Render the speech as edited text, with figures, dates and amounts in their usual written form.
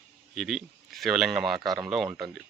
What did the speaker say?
ఇది శివలింగం ఆకారంలో ఉంటుంది.